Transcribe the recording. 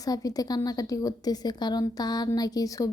সাফিতে কান্নাকাটি করতেছে, কারণ তার নাকি ছবি।